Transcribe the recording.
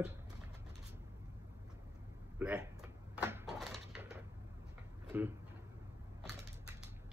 Bleh.